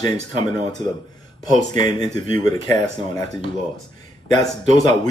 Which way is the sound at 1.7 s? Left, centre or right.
Centre.